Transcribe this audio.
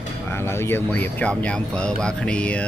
បាទឥឡូវយើងមករៀបចំញ៉ាំហ្វឺបាទគ្នា។